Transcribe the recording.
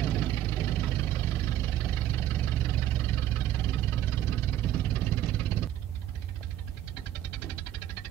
(no speech)